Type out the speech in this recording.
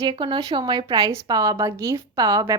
যে কোনো সময় প্রাইজ পাওয়া বা গিফট পাওয়া।